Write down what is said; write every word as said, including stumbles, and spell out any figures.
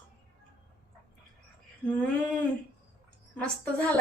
हम्म, मस्त झालं.